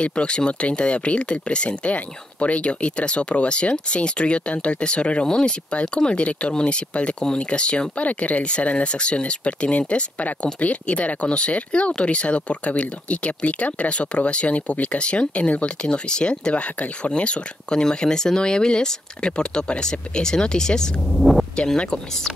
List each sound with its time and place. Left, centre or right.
0.0 s speech: left
21.1 s speech: centre
21.5 s speech: centre